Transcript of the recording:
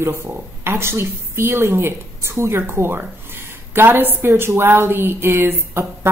Beautiful. Actually feeling it to your core. Goddess spirituality is about